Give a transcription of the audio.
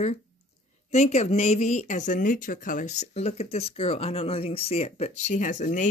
Think of navy as a neutral color. Look at this girl. I don't know if you can see it, but she has a navy.